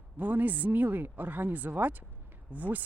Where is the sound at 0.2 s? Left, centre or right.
Right.